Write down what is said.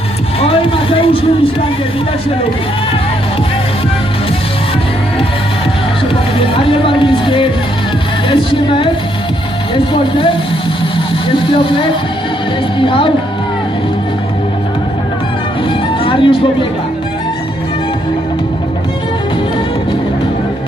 Oj, Mateusz lubi sztangę, widać, że lubi. Tak się panowie, Ariel Barwiński, jest Szymek, jest Wojtek, jest Piotrek, jest Michał. Mariusz dobiega.